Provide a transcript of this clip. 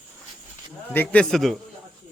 দেখতে এসছে তো।